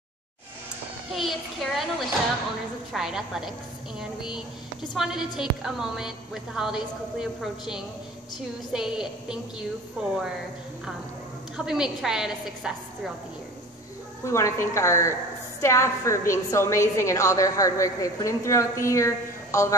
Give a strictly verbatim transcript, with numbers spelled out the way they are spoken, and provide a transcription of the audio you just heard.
Hey, it's Kara and Alicia, owners of Triad Athletics, and we just wanted to take a moment with the holidays quickly approaching to say thank you for um, helping make Triad a success throughout the years. We want to thank our staff for being so amazing and all their hard work they put in throughout the year. All of our